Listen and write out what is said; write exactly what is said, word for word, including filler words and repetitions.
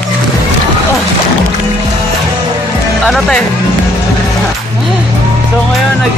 Oh. Ano te? So ngayon, nag